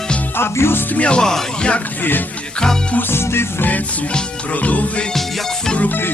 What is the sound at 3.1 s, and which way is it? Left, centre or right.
Music, left.